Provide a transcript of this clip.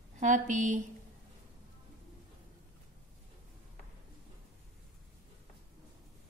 Happy.